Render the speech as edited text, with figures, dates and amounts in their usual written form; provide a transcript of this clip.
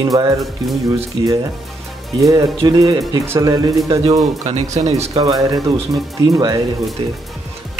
Wire क्यों use किए हैं? ये actually pixel LED का जो कनेक्शन है इसका वायर है, तो उसमें 3 वायर होते हैं।